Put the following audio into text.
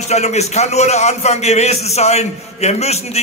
Es kann nur der Anfang gewesen sein. Wir müssen die